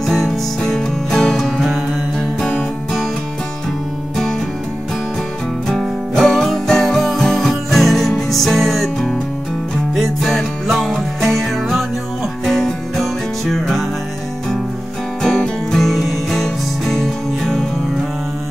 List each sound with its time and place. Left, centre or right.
0.0 s music: centre
5.7 s music: centre
15.2 s music: centre